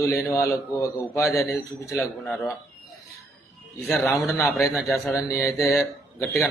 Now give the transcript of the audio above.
లేని వాళ్ళకు ఒక ఉపాధి అనేది చూపించలేకపోతున్నారు. ఈసారి రాముడు నా ప్రయత్నం చేస్తాడని నేనైతే గట్టిగా.